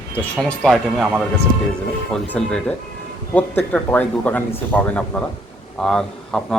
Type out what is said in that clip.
তো সমস্ত আইটেমে আমাদের কাছে পেয়ে যাবেন হোলসেল রেটে। প্রত্যেকটা টয় 2 টাকার নিচে পাবেন আপনারা। আর আপনার।